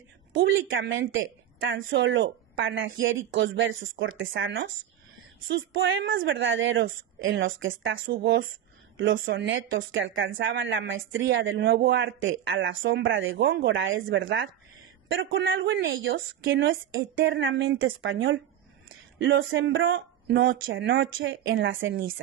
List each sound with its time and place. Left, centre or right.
0.4 s a woman's voice: right